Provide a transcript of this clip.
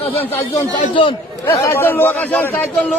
আসেন, চারজন, চারজন, চারজন লোক আসেন, চারজন লোক।